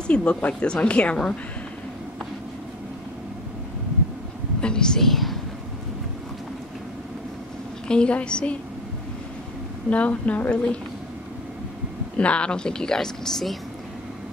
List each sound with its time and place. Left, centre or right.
0.0 s speech: left
4.6 s a woman's voice: centre
7.9 s speech: left
9.8 s speech: left
12.2 s a woman's voice: left